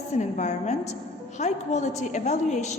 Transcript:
Environment, high-quality evaluation.